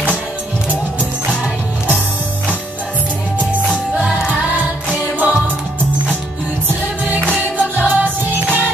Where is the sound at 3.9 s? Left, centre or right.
Centre.